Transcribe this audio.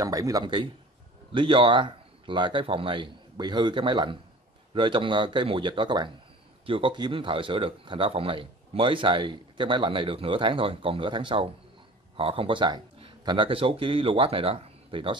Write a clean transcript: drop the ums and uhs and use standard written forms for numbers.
175 kg. Lý do là cái phòng này bị hư cái máy lạnh rơi trong cái mùa dịch đó các bạn, chưa có kiếm thợ sửa được, thành ra phòng này mới xài cái máy lạnh này được nửa tháng thôi, còn nửa tháng sau họ không có xài. Thành ra cái số kW này đó thì nó.